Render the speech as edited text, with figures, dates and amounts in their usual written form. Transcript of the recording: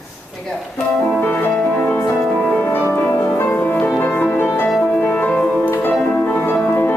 Okay, go.